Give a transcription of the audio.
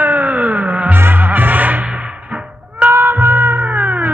Mama.